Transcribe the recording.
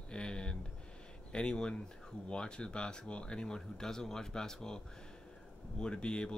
And anyone who watches basketball, anyone who doesn't watch basketball would be able